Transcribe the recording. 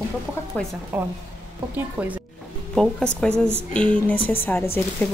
Comprou pouca coisa, ó, pouquinha coisa. Poucas coisas e necessárias. Ele pegou.